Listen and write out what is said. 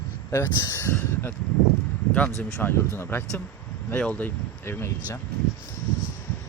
Evet. Gamze'mi şu an yurduna bıraktım ve yoldayım. Evime gideceğim.